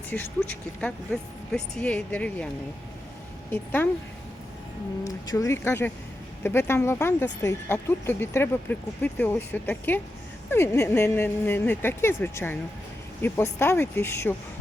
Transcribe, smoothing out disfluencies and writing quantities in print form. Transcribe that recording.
Ці штучки, так, без цієї дерев'яної. І там чоловік каже, тебе там лаванда стоїть, а тут тобі треба прикупити ось отаке. Ну, не таке, звичайно. І поставити, щоб.